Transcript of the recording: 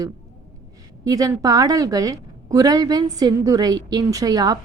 இதன் பாடல்கள் குறள்வெண் செந்துறை என்ற யாப்.